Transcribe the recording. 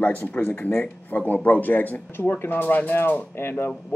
Like some Prison Connect, fucking with Bro Jackson. What you working on right now, and